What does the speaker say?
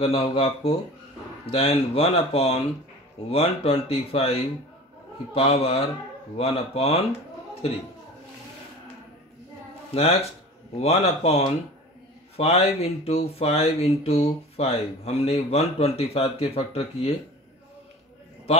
करना होगा आपको। Then 1 upon 125 की power 1 upon 3। Next 1 upon 5 into 5 into 5, हमने 125 के फैक्टर किए।